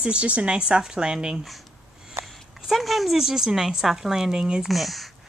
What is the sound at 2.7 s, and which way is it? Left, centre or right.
A woman's voice, centre.